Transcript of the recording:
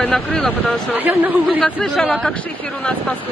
Накрыла, потому что я на улице только слышала, как шифер у нас.